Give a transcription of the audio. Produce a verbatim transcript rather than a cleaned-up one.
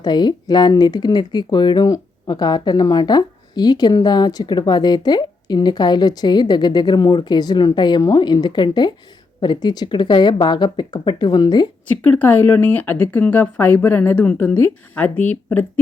ఇలా నెతికి నెతికి కోయడం ఒక ఆర్ట్ అన్నమాట. ఈ కింద చిక్కుడు పాదు అయితే ఇన్ని కాయలు వచ్చాయి. దగ్గర దగ్గర మూడు కేజీలు ఉంటాయేమో, ఎందుకంటే ప్రతి చిక్కుడుకాయ బాగా పిక్కపట్టి ఉంది. చిక్కుడుకాయలోని అధికంగా ఫైబర్ అనేది ఉంటుంది. అది ప్రతి.